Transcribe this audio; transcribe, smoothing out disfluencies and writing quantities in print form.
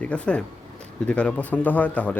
ঠিক আছে? যদি কারো পছন্দ হয় তাহলে।